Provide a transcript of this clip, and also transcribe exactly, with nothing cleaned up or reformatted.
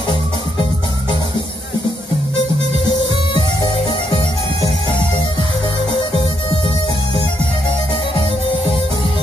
(no speech)